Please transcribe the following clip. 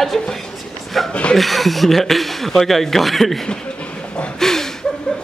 Yeah, okay, go.